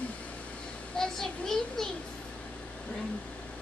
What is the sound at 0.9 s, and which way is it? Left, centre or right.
Speech, centre.